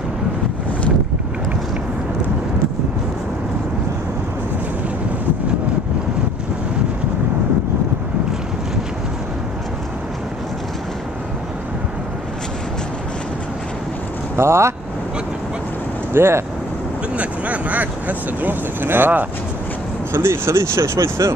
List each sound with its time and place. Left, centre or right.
14.3 s vehicle: right
16.1 s speech: right
17.2 s vehicle: right
20.1 s speech: right